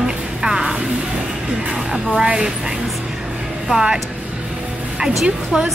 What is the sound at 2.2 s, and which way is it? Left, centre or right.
Speech, right.